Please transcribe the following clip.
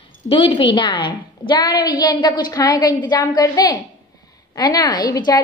दूध पीना है। जा रहे भैया, इनका कुछ खाने का इंतजाम कर दें, है ना। ये बेचारे।